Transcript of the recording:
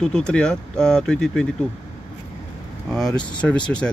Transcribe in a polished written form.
223 2022. Service reset.